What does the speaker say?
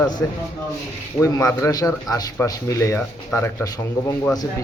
আছে, ওই মাদ্রাসার আশপাশ মিলেয়া তার একটা সঙ্গভঙ্গ আছে।